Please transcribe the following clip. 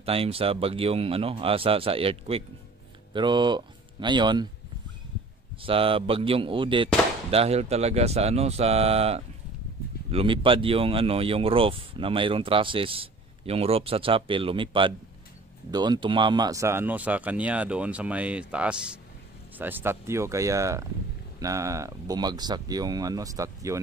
Time sa bagyong ano, sa earthquake. Pero ngayon sa bagyong Odette, dahil talaga sa ano, sa lumipad yung ano, yung roof na mayroong trusses, yung roof sa chapel lumipad doon, tumama sa ano, sa kanya doon sa may taas sa statue, kaya na bumagsak yung ano, statue.